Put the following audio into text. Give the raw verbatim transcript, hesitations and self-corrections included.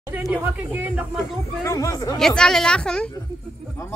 In die Hocke gehen, noch mal so filmen. Jetzt alle lachen.